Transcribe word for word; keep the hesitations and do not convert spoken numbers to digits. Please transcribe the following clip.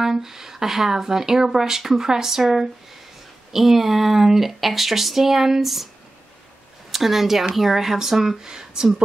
I have an airbrush compressor and extra stands. And then down here I have some, some